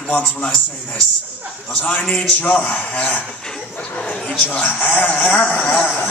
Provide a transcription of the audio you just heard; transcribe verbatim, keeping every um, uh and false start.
Once when I say this, but I need your hair. I need your hair.